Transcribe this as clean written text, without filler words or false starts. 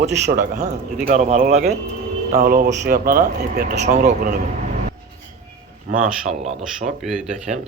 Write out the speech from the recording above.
2500 টাকা। হ্যাঁ, যদি কারো ভালো লাগে তাহলে অবশ্যই আপনারা এই পেয়ারটা সংগ্রহ করে নেবেন। মাশাআল্লাহ দর্শক, এই দেখেন।